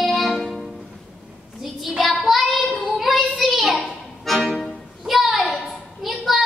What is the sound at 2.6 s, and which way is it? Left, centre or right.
Child singing, centre.